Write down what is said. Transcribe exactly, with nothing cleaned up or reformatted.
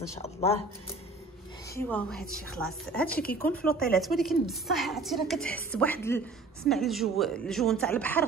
ان شاء الله. ايوا هادشي خلاص، هادشي كيكون في لوطيلات، ولكن بصح عرفتي راه كتحس بواحد ال... اسمع الجو الجو نتاع البحر.